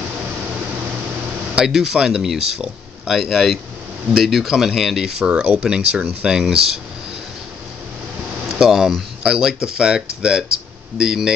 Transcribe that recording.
I do find them useful. They do come in handy for opening certain things. I like the fact that the